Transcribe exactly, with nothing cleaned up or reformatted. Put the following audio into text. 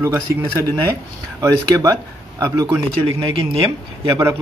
लोग का सिग्नेचर देना है। और इसके बाद आप लोग को नीचे लिखना है कि नेम, यहाँ पर आप।